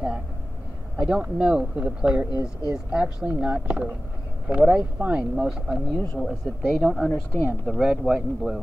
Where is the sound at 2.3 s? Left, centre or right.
Left.